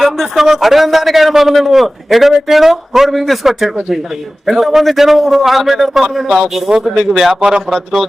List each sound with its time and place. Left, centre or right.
0.0 s a man's voice: centre
7.4 s speech: right